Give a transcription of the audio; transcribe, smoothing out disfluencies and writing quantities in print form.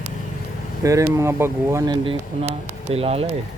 Pero yung mga baguhan hindi ko na kilala eh.